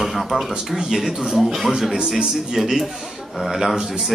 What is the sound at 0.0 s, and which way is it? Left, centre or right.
Speech, centre.